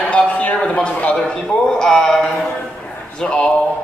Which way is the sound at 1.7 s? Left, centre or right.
Centre.